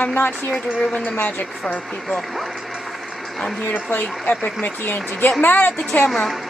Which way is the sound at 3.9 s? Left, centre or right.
Left.